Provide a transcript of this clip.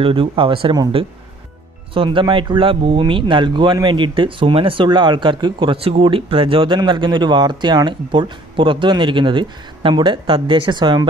ഒരു അവസരമുണ്ട്. സ്വന്തമായിട്ടുള്ള ഭൂമി നൽകുവാൻ വേണ്ടിയിട്ട് സുമനസ്സുള്ള ആൾക്കാർക്ക് കുറച്ചുകൂടി പ്രചോദനം നൽകുന്ന ഒരു വാർത്തയാണ് ഇപ്പോൾ പുറത്തു വന്നിരിക്കുന്നത്. നമ്മുടെ തദ്ദേശ സ്വയംഭരണ.